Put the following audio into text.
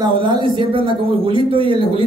La Odali siempre anda con el Julito y el Julito.